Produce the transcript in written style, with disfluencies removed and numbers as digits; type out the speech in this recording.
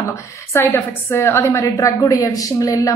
Side effects, அதே மாதிரி ட்ரக்குடைய விஷயங்கள் எல்லாம்.